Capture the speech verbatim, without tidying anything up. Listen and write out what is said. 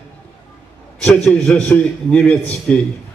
trzeciej Rzeszy Niemieckiej.